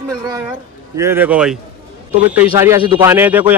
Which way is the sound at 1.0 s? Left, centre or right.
Centre.